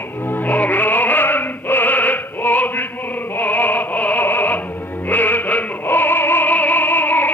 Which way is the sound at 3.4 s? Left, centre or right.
Left.